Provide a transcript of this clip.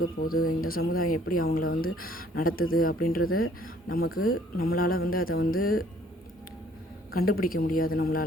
போகுது, இந்த சமுதாயம் எப்படி அவங்கள வந்து நடத்துது அப்படின்றத நம்மளால் வந்து அதை வந்து கண்டுபிடிக்க முடியாது நம்மளால்.